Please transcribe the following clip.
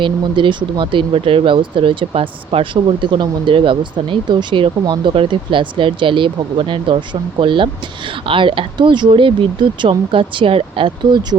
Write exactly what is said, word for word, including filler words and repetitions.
Main মন্দিরে শুধুমাত্র ইনভার্টারের ব্যবস্থা রয়েছে, পাশ পার্শ্ববর্তী কোনো মন্দিরের ব্যবস্থা নেই। তো সেই রকম অন্ধকারেতে ফ্ল্যাশ লাইট জ্বালিয়ে ভগবানের দর্শন করলাম। আর এত জোরে বিদ্যুৎ চমকাচ্ছে আর এত।